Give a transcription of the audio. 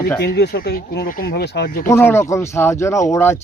কেন্দ্রীয় সরকার কি কোনো রকম ভাবে সাহায্য কোনো রকম সাহায্য না, ওরা।